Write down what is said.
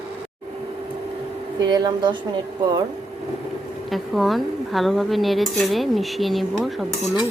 ফিরে এলাম 10 মিনিট পর। এখন ভালোভাবে নেড়ে চেড়ে মিশিয়ে নিব সবগুলো।